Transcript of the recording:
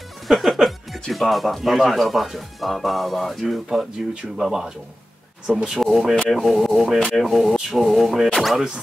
YouTuber バー YouTuber バージョン。バーバーバージョン。 YouTuber バージョン。その照明も照明も照明もあるし。